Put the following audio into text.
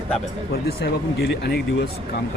ताब्यात आहे. परदेश साहेब, आपण गेले अनेक दिवस काम.